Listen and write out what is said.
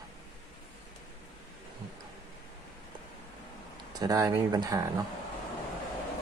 จะได้ไม่มีปัญหาเนาะ